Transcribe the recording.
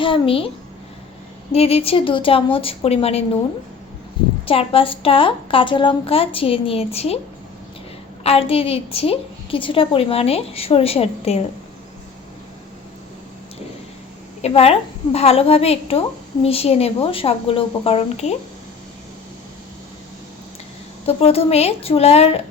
আমি দিয়ে দিচ্ছি 2 চামচ পরিমাণে নুন, 4-5টা কাঁচা লঙ্কা চিড়ে নিয়েছি, আর দিয়ে দিচ্ছি কিছুটা পরিমাণে সরিষার তেল। এবার ভালোভাবে একটু মিশিয়ে নেব সবগুলো উপকরণকে। তো প্রথমে চুলার